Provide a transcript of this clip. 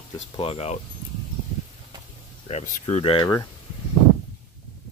This plug out. Grab a screwdriver.